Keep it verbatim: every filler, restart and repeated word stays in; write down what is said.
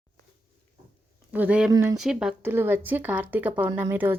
ఉదయం నుంచి భక్తులు వచ్చి కార్తీక పౌర్ణమి రోజు.